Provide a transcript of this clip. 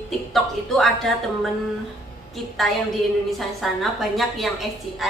TikTok itu ada temen kita yang di Indonesia sana banyak yang SGI.